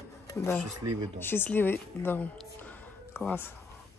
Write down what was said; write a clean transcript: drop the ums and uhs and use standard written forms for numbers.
Да. Счастливый дом. Счастливый дом. Класс.